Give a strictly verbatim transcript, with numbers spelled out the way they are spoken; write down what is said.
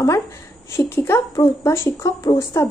আমার শিক্ষিকা বা শিক্ষক প্রস্তাব।